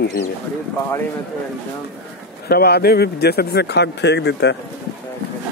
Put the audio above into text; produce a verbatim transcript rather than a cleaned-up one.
पहाड़ी में तो एकदम सब आदमी भी जैसे तैसे खा के फेंक देता है।